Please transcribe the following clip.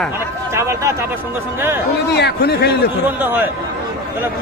মানে চাবালটা চাবার সঙ্গে সঙ্গে এখনই ফেলে দুর্গন্ধ হয়। তাহলে।